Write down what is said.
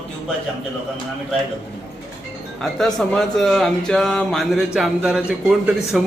दिवपाचें आमच्या लोकांक आमी ट्राय करतले. आता समज आमच्या मांद्रेच्या आमदाराचे कोण तरी.